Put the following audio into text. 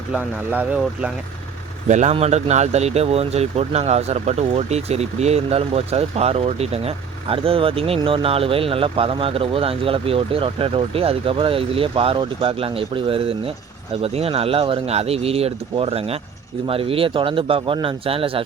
ஓட்டலாம், நல்லாவே ஓட்டலாங்க. வெள்ளாமை பண்ணுறதுக்கு நாள் தள்ளிட்டே போகுதுன்னு சொல்லி போட்டு நாங்கள் அவசரப்பட்டு ஓட்டி, சரி இப்படியே இருந்தாலும் போச்சாது பார் ஓட்டிட்டோங்க. அடுத்தது பார்த்திங்கன்னா இன்னொரு 4 வயல் நல்லா பதமாக்குற போது 5 கலப்பை ஓட்டி ரொட்டேட் ஓட்டி அதுக்கப்புறம் இதுலேயே பார் ஓட்டி பார்க்கலாங்க எப்படி வருதுன்னு. அது பார்த்திங்கன்னா நல்லா வருங்க. அதே வீடியோ எடுத்து போடுறேங்க. இது மாதிரி வீடியோ தொடர்ந்து பார்க்கணுன்னு நம்ம சேனலை.